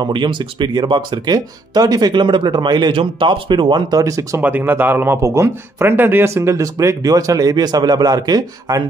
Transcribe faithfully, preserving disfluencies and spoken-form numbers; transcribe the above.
முடியும். Six speed gear box இருக்கு. Thirty five kilometre litre மைலேஜும் top speed one thirty சிக்ஸும் பார்த்தீங்கன்னா தாராளமாக போகும். Front and rear single disc brake, dual channel A B S அவைலபிளாக இருக்கு. And.